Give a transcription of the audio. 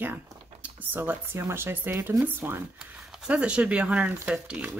So let's see how much I saved in this one. It says it should be 150.